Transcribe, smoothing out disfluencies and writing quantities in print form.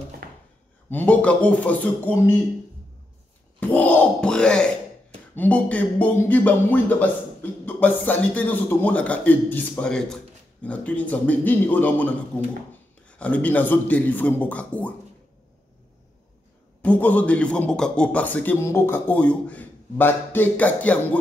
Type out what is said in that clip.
Mboka oyo faso ekomi propre, mboka ebongi, bamwinda, basalite nyonso tomonaka edisparaître. Natuni Nzambe: nini oyo naomona na Congo? Alobi: nazodélivrer mboka oyo. Pourquoi ozodélivrer mboka oyo? Parce que mboka oyo batekaki yango.